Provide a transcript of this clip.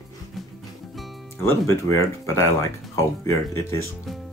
A little bit weird, but I like how weird it is.